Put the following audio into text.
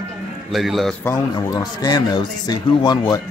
Lady Love's phone, and we're going to scan those to see who won what.